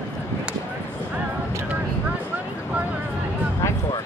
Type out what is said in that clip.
9-4.